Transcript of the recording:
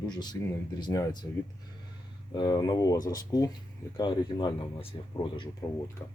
Дуже сильно відрізняється від нового зразку, яка оригінальна у нас є в продажу проводка.